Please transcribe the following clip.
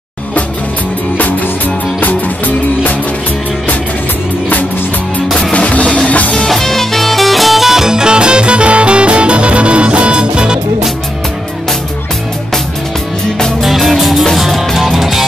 You know.